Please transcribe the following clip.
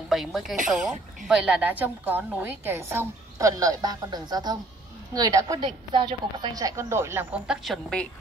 70 cây số. Vậy là Đá Chông có núi kề sông, thuận lợi ba con đường giao thông. Người đã quyết định giao cho Cục Doanh trại Quân đội làm công tác chuẩn bị.